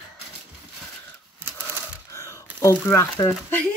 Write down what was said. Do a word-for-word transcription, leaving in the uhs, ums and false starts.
Or grappa.